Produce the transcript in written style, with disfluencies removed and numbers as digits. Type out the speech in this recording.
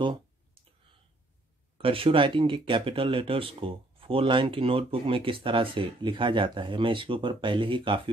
तो cursive writing के capital letters को 4 लाइन की नोटबुक में किस तरह से लिखा जाता है, मैं इसके ऊपर पहले ही काफ़ी।